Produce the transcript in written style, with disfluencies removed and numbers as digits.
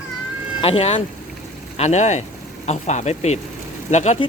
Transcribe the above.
อาเฮียน อันเอ้ยเอาฝาไปปิด แล้วก็ที่